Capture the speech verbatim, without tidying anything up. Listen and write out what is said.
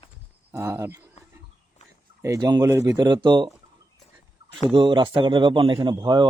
আর এই জঙ্গলের ভিতরে তো শুধু রাস্তাঘাটের ব্যাপার না, এখানে ভয়ও।